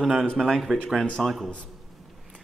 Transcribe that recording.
Are known as Milankovitch grand cycles.